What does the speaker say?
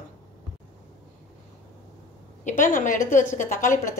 இப்போ நம்ம எடுத்து வச்சுருக்க தக்காளி பழத்தை